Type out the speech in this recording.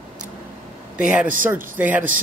They had a search. They had a